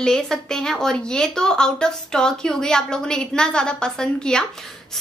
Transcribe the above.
ले सकते हैं। और ये तो out of stock ही हो गई, आप लोगों ने इतना ज़्यादा पसंद किया।